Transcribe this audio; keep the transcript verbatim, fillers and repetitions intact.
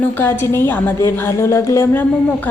কাজ নেই, আমাদের ভালো লাগলে আমরা মোমো।